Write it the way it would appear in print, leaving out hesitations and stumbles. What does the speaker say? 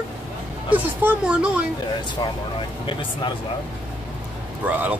This is far more annoying. Yeah, it's far more annoying. Maybe it's not as loud. Bruh, I don't.